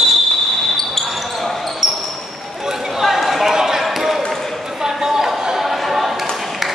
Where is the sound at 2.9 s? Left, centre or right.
Centre.